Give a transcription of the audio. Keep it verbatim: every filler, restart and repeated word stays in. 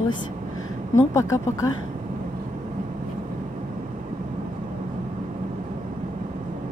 Ну, пока-пока.